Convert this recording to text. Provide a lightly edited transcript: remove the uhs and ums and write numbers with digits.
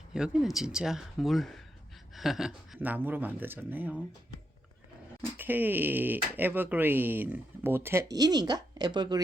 여기는 진짜 물 나무로 만들어졌네요. 오케이, 에버그린 모텔 inn인가? 에버그린.